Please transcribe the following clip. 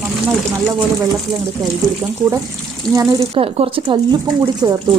നന്നായിട്ട് നല്ലപോലെ വെള്ളത്തിൽ അങ്ങോട്ട് കഴുകിയെടുക്കാം. കൂടെ ഞാനൊരു കുറച്ച് കല്ലുപ്പും കൂടി ചേർത്ത്.